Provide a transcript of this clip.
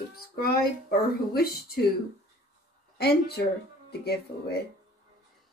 Subscribe or who wish to enter the giveaway.